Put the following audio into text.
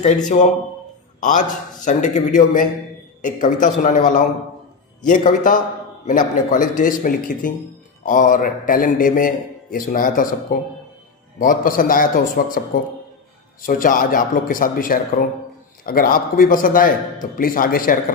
शिवम। आज संडे के वीडियो में एक कविता सुनाने वाला हूँ। ये कविता मैंने अपने कॉलेज डेज में लिखी थी और टैलेंट डे में ये सुनाया था सबको, बहुत पसंद आया था उस वक्त सबको। सोचा आज आप लोग के साथ भी शेयर करूँ। अगर आपको भी पसंद आए तो प्लीज़ आगे शेयर करना।